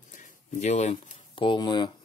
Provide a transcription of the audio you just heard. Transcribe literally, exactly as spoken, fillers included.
Делаем полную.